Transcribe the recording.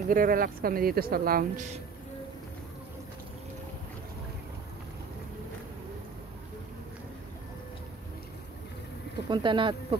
Nagre-relax kami dito sa lounge. Pupunta